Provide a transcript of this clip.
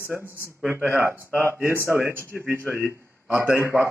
R$ 650, tá? Excelente, divide aí até em 4